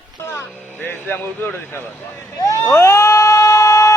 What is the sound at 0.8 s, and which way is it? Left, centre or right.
Speech, left.